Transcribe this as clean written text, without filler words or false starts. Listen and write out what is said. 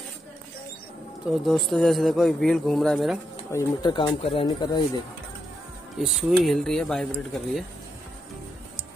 तो दोस्तों जैसे देखो ये व्हील घूम रहा है मेरा और ये मीटर काम कर रहा है नहीं कर रहा है, ये देखो ये सुई हिल रही है, वाइब्रेट कर रही है।